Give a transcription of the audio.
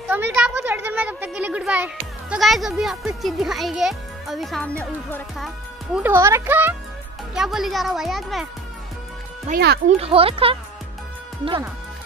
तो मिलता है आपको थोड़ी देर में, तब तक के लिए गुड बाय। तो गाइस अभी आपको एक चीज दिखाएंगे। अभी सामने ऊँट हो रखा है, ऊँट हो रखा है, क्या बोली जा रहा हूँ भाई आज मैं, भाई हाँ ऊँट हो रखा ना ना।